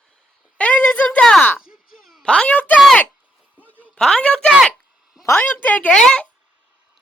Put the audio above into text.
알겠습니다. 방역택! 방역택! 방역택에?